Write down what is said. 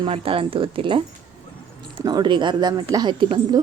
ಮಾಡ್ತಾಳಂತ ಗೊತ್ತಿಲ್ಲ. ನೋಡ್ರಿ, ಈಗ ಅರ್ಧ ಮೆಟ್ಲ ಹತ್ತಿ ಬಂದ್ಲು.